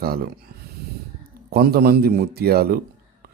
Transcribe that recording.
కొంతమంది ముత్యాలు.